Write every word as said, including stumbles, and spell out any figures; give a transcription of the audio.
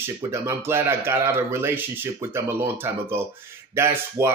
With them. I'm glad I got out of a relationship with them a long time ago. That's why.